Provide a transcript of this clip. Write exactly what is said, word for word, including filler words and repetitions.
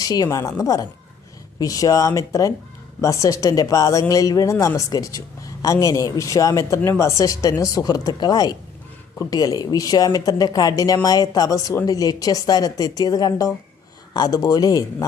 ഋഷിയുമാണെന്ന് പറഞ്ഞു. വിശ്വാമിത്രൻ വസിഷ്ഠന്റെ പാദങ്ങളിൽ വീണ് നമസ്കരിച്ചു. അങ്ങനെ വിശ്വാമിത്രനും വസിഷ്ഠനും സുഹൃത്തുക്കളായി. കുട്ടികളെ, വിശ്വാമിത്രന്റെ കഠിനമായ തപസ് കൊണ്ട് ലക്ഷ്യസ്ഥാനത്തെത്തിയത് കണ്ടോ? അതുപോലെ.